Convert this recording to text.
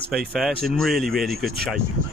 To be fair, it's in really, really good shape.